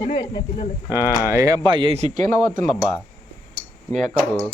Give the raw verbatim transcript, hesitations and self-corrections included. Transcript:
పెట్టిన పిల్లలకి. ఆ, ఏ అబ్బా, ఏ సిక్కేనా వస్తుందబ్బా మీ అక్కకు.